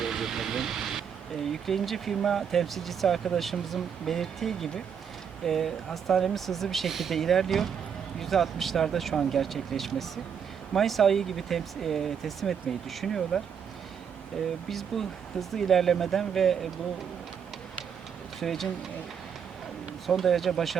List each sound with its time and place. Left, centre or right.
0.0 s vehicle: centre
1.6 s speech: centre
6.9 s speech: centre
7.2 s speech: centre
14.7 s speech: centre
18.3 s speech: centre
20.1 s speech: centre